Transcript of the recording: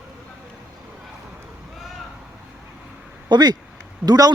অভি, দু রাউন্ড।